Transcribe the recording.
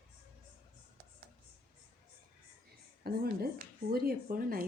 അതുകൊണ്ട് പൂരി എപ്പോഴും.